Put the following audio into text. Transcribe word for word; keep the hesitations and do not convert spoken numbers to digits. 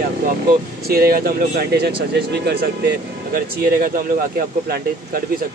आपको आपको चाहिए रहेगा तो हम लोग प्लांटेशन सजेस्ट भी कर सकते हैं। अगर चाहिए रहेगा तो हम लोग आके आपको प्लांटेशन कर भी सकते।